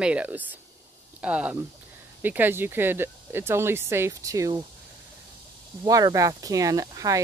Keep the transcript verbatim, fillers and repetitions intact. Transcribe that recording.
Tomatoes. Um, because you could, it's only safe to water bath can high.